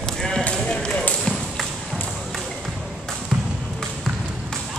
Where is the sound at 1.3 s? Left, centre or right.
Centre.